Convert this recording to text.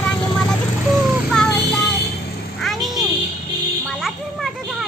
आणि मला ते खूप आवडतात आणि मला तर माझं झाड.